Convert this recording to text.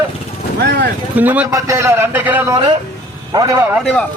കുഞ്ഞുമത്തി 2 kilo 100. ഓടിവാ ഓടിവാ.